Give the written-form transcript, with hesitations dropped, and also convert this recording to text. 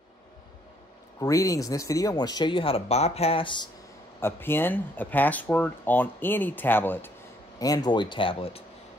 Greetings. In this video, I want to show you how to bypass a PIN, a password on any tablet, Android tablet.